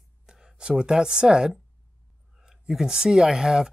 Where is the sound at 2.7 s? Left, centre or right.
Centre.